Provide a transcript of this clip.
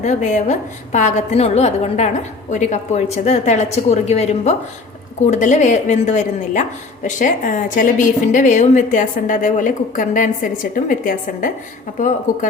അത് വേവ് പാകത്തിനുള്ളൂ, അതുകൊണ്ടാണ് 1 കപ്പ് ഒഴിച്ചത്. തിളച്ച് കുറുകി വരുമ്പോൾ കൂടുതൽ വെന്ത് വരുന്നില്ല. പക്ഷേ ചില ബീഫിന്റെ വേവും വ്യത്യാസമുണ്ട്, അതേപോലെ കുക്കറിന്റെ അനുസരിച്ചിട്ടും വ്യത്യാസമുണ്ട്. അപ്പോൾ കുക്കർ.